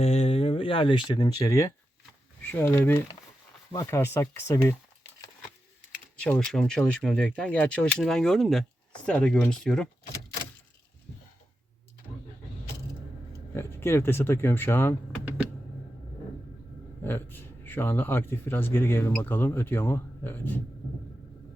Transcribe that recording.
Yerleştirdim içeriye. Şöyle bir bakarsak kısa bir çalışıyor mu çalışmıyor mu diyerekten. Gerçi çalıştığını ben gördüm de sizler de görün istiyorum. Evet, geri vitese takıyorum şu an. Evet, şu anda aktif. Biraz geri gelelim bakalım. Ötüyor mu? Evet.